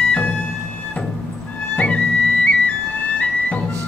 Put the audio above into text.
(no speech)